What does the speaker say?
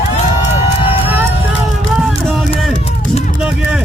당당하게 신나게.